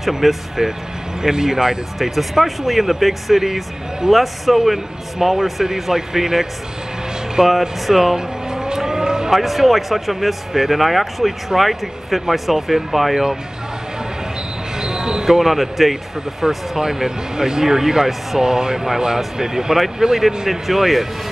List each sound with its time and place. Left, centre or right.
0.2 s speech: centre
0.6 s speech: centre
2.0 s speech: centre
8.2 s vehicle: right
9.3 s speech: centre
14.8 s basketball bounce: right
15.3 s speech: centre
16.4 s speech: centre